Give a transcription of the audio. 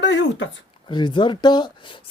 ही होताच. रिझल्ट.